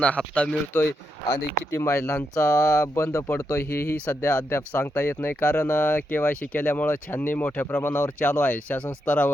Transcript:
हप्ता मिळतोय आणि किती महिलांचा बंद पडतोय हेही सध्या अद्याप सांगता येत नाही, कारण KYC केल्यामुळं छाननी मोठ्या प्रमाणावर चालू आहे शासन स्तरावर.